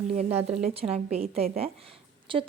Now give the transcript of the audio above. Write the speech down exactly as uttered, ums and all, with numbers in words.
ಎಲ್ಲ ಅದರಲ್ಲೇ ಚೆನ್ನಾಗಿ ಬೇಯ್ತಾ ಇದೆ. ಜೊತೆ.